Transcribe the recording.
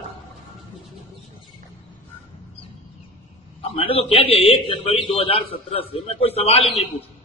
अब मैंने तो कह दिया 1 जनवरी 2017 से मैं कोई सवाल ही नहीं पूछूंगा।